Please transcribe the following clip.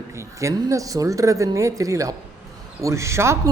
என்ன சொல்கிறதுன்னே தெரியல. ஒரு ஷாக்கு.